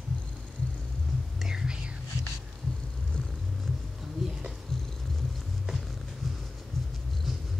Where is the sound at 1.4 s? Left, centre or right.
Centre.